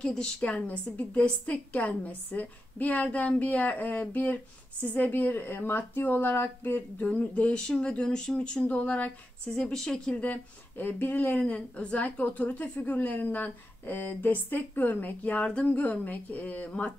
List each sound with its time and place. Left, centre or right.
0.0 s a woman's voice: centre
7.5 s speech: centre
8.6 s speech: left
9.5 s speech: centre
10.1 s speech: left
10.8 s a woman's voice: left